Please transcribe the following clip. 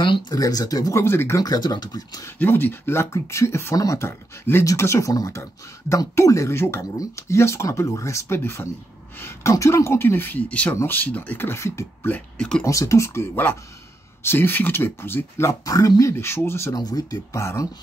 Réalisateurs, vous croyez que vous êtes des grands créateurs d'entreprise. Je vais vous dire, la culture est fondamentale, l'éducation est fondamentale. Dans tous les régions au Cameroun, il y a ce qu'on appelle le respect des familles. Quand tu rencontres une fille ici en Occident et que la fille te plaît, et qu'on sait tous que, voilà, c'est une fille que tu vas épouser, la première des choses, c'est d'envoyer tes parents.